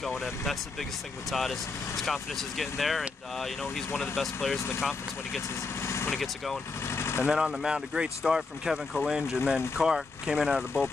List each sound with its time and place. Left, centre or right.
1.3 s speech: centre
3.9 s speech: centre
4.6 s speech: left
5.8 s vehicle: left
6.1 s speech: centre
6.9 s engine: left
7.2 s speech: centre